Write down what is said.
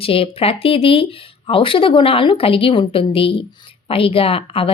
ప్రతిదీ ఔషధ గుణాలను కలిగి ఉంటుంది. పైగా.